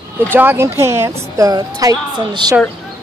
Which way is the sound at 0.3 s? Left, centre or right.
Right.